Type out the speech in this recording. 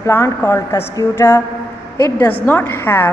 Plant called Cuscuta. It does not have